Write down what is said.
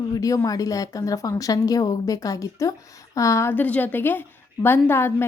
Video ಮಾಡಿಲ್ಲ, ಯಾಕಂದ್ರೆ ಫಂಕ್ಷನ್ಗೆ ಹೋಗಬೇಕಾಗಿತ್ತು. ಅದ್ರ ಜೊತೆಗೆ ಬಂದಾದ್ಮೇಲೆ.